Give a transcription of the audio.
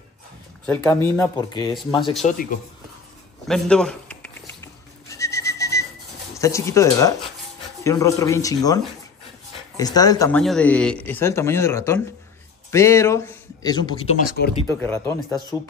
O sea, él camina porque es más exótico. Ven, Débora. Está chiquito de edad. Tiene un rostro bien chingón. Está del tamaño de ratón, pero es un poquito más cortito que ratón. Está súper.